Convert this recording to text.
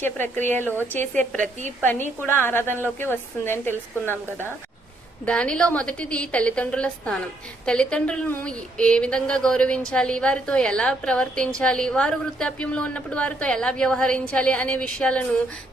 ప్రక్రియలో చేసే ప్రతి పని కూడా ఆరాధనలోకి వస్తుంది అని తెలుసుకున్నాం కదా. దానిలో మొదటిది తల్లిదండ్రుల స్థానం. తల్లిదండ్రులను ఏ విధంగా గౌరవించాలి, వారితో ఎలా ప్రవర్తించాలి, వారు వృద్ధాప్యంలో ఉన్నప్పుడు వారితో ఎలా వ్యవహరించాలి అనే విషయాలను.